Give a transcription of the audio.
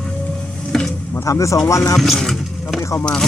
มาทำได้2 วันแล้วครับโอ้ถ้าไม่เข้ามาก็